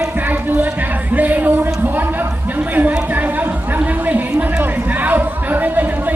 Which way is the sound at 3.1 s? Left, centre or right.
Right.